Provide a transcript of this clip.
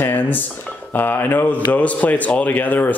10s. I know those plates all together were